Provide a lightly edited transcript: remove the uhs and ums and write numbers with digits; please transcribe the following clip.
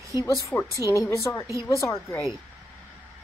He was 14. He was our grade.